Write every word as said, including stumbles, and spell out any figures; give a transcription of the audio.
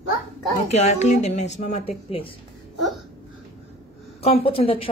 Okay, I clean the mess. Mama, take place. Come put in the trash.